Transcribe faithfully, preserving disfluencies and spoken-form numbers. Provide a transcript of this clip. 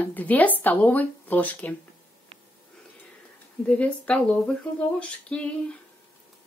Две столовые ложки. Две столовых ложки.